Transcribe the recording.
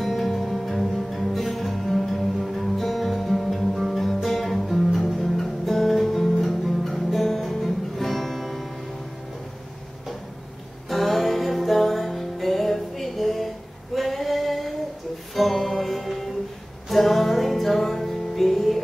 I have died every day waiting for you. Darling, don't be.